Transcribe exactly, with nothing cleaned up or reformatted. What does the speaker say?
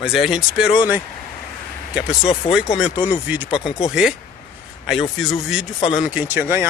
Mas aí a gente esperou, né? Que a pessoa foi e comentou no vídeo pra concorrer. Aí eu fiz o vídeo falando quem tinha ganhado.